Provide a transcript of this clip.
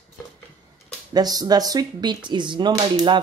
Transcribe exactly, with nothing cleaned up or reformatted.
The, the sweet bit is normally loved.